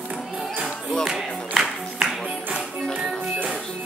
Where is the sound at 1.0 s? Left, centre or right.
Centre.